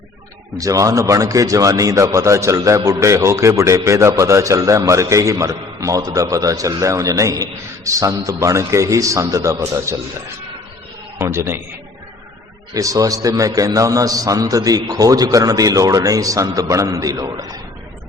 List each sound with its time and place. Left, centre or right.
0.6 s a man's voice: right
11.2 s a man's voice: right
12.7 s a man's voice: right